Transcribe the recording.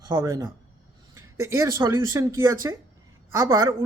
হবে না। তো এর সলিউশন কি আছে? আবার।